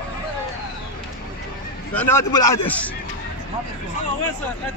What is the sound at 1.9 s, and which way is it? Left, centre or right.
Speech, centre.